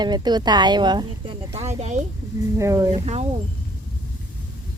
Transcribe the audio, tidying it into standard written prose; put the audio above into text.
แม่ตู้ตายบ่ เมียเตือนน่ะตายได้ เลย เฮา